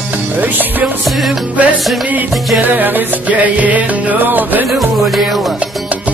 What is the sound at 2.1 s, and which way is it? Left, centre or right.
Music, right.